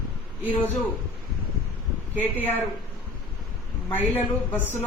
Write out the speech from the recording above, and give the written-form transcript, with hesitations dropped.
ఈరోజు కేటీఆర్ మహిళలు బస్సులో.